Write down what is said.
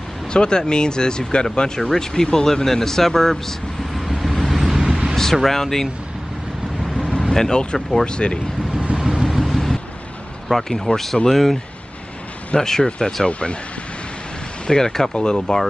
So what that means is you've got a bunch of rich people living in the suburbs surrounding an ultra poor city. Rockinghorse Saloon. Not sure if that's open. They got a couple little bars.